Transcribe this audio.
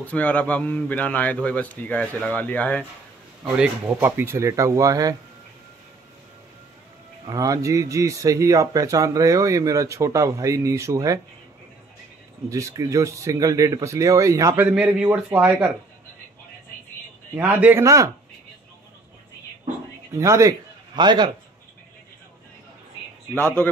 उसमें। और अब हम बिना नहाए धोए बस टीका ऐसे लगा लिया है और एक भोपा पीछे लेटा हुआ है। हाँ जी जी सही आप पहचान रहे हो, ये मेरा छोटा भाई नीशू है, जिसकी जो सिंगल डेड पसली है। यहाँ पे मेरे व्यूअर्स को हाय कर, यहाँ देखना, यहाँ देख, हाय कर। लातों के।